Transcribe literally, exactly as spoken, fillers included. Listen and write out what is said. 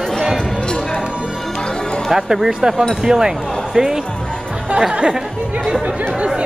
That's the weird stuff on the ceiling. See?